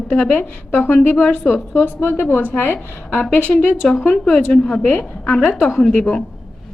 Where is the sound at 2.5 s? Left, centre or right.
Left.